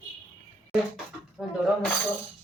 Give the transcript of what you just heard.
ಒಂದು ದೊಡ್ಡ ಮುತ್ತು.